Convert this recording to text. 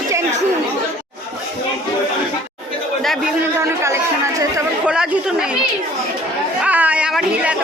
চেনশু দেখ, বিভিন্ন ধরনের কালেকশন আছে, তবে খোলা জুতো নেই। আয়, আমার হিল।